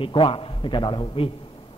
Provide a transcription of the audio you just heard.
Quả thì cái đó là hữu vi.